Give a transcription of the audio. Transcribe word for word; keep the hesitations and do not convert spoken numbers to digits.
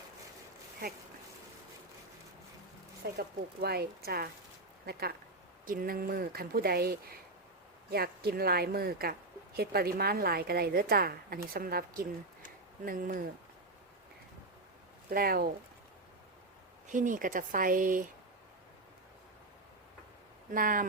แพ็ค ใส่กระปุกไว้จ้าแล้วก็กินหนึ่งมื้อคันผู้ใด อยากกินหลายมื้อกะเฮ็ดปริมาณหลายก็ได้เด้อจ้าอันนี้สำหรับกิน หนึ่งมื้อ แล้ว ที่นี่ก็จะใส่ น้ำ